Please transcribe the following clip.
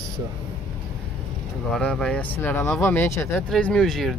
Agora vai acelerar novamente até 3.000 giros.